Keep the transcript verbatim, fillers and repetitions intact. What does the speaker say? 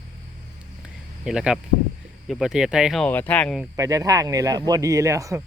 นี่แหละครับ อยู่ประเทศไทยเฮาก็ทางไปแต่ทางนี่แหละบ่ดีแล้ว